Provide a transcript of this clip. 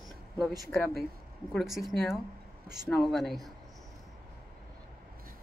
Lovíš kraby. Kolik jsi jich měl? Už nalovených.